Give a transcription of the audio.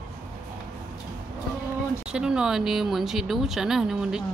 Saib lub no nws mus ntsis dub tsawv na, nws mus.